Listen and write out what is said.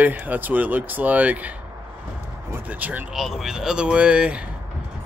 That's what it looks like with it turned all the way the other way.